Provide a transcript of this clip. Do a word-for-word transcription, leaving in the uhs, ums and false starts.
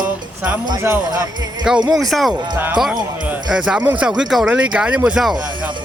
สามโมงเช้าครับ เก้าโมงเช้า สามโมงเออ เออสามโมงเช้าคือเก้านาฬิกายามมื้อเช้า ครับ.